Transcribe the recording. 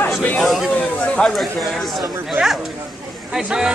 Hi, Red Cam. Yep. Hi, Jen.